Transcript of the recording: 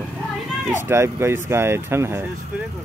इस टाइप का इसका ऐठन है।